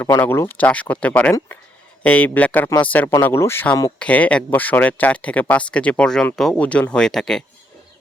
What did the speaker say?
পোনাগুলো চাষ করতে পারেন। এই ব্ল্যাক কার্প মাছের পোনাগুলো শামুক খেয়ে এক বছরে 4 থেকে 5 কেজি পর্যন্ত ওজন হয়ে থাকে।